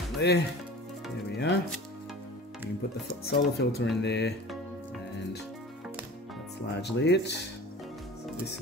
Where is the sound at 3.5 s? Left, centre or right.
Left.